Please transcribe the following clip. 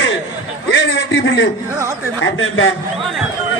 7 வெற்றி புள்ளி. அப்படின்பா.